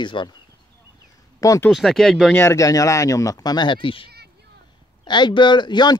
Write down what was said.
Van. Pont tudsz neki egyből nyergelni a lányomnak, már mehet is. Egyből,